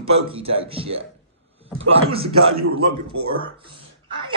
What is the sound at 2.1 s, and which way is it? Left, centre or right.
A man's voice, right.